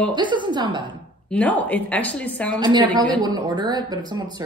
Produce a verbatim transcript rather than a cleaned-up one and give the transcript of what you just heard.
This doesn't sound bad. No, it actually sounds pretty I mean, I probably good. Wouldn't order it, but if someone served